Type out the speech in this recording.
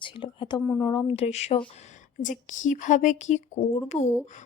এত মনোরম দৃশ্য যে কিভাবে কি করব।